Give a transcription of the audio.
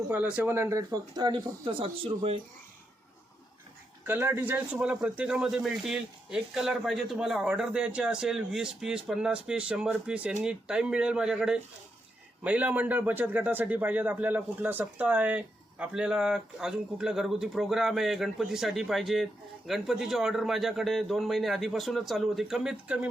रुपयाला, 700, फक्त आणि फक्त 700 रुपये. कलर डिझाईन तुम्हाला प्रत्येकामध्ये मिळतील. एक कलर पाहिजे तुम्हाला, ऑर्डर द्यायची असेल, 20 piece, 50 piece, 100 piece, any time मिळेल माझ्याकडे. महिला मंडळ बचत गटासाठी पाहिजेत आपल्याला, कुठला सप्ताह आहे आपल्याला, अजून कुठला घरगुती प्रोग्राम आहे, गणपतीसाठी पाहिजेत. गणपतीची ऑर्डर माझ्याकडे 2 महिने आधीपासूनच चालू होते कमीत कमी.